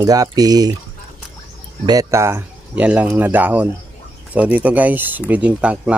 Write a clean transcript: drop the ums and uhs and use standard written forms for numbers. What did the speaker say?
Gapi, beta, yan lang na dahon. So dito guys, breeding tank na.